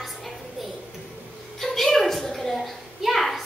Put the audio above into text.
Every week. Can parents look at it? Yes.